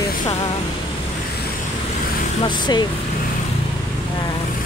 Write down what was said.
Sa mas safe. Ayan.